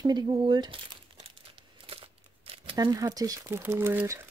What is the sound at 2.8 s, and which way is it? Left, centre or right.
Speech, right.